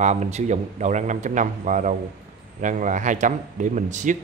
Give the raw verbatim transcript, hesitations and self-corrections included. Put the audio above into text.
Và mình sử dụng đầu răng năm chấm năm và đầu răng là hai chấm để mình siết.